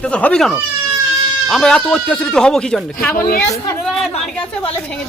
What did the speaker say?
অত্যাচার হবে কেন? আমরা এত অত্যাচারিত হবো কি জন্য? ছাগল নিয়ে দাঁড়িয়ে আছে বলে ভেঙে।